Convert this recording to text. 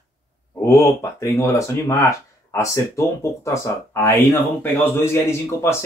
Opa, treinou relação de marcha, acertou um pouco o traçado. Aí nós vamos pegar os dois guerezinhos que eu passei.